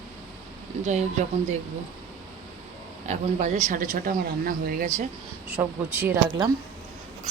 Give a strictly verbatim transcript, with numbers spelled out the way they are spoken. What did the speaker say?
যাই হোক, যখন দেখবো। এখন বাজে সাড়ে ছটা, আমার রান্না হয়ে গেছে, সব গুছিয়ে রাখলাম।